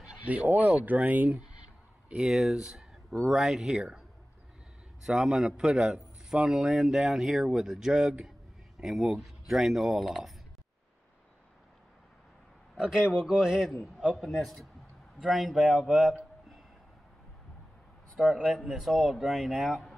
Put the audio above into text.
The oil drain is right here. So I'm going to put a funnel in down here with a jug and we'll drain the oil off. Okay, we'll go ahead and open this drain valve up. Start letting this oil drain out.